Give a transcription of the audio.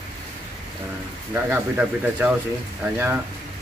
Nah, nggak beda-beda jauh sih, hanya.